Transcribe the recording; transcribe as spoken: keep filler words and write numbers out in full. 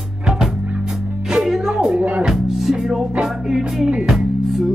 昨日は白バイに。